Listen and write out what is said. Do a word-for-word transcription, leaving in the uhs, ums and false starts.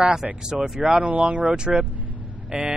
Traffic. So if you're out on a long road trip and